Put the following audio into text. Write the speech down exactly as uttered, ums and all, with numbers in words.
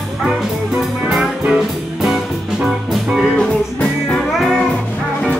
I was my head. It was me and all.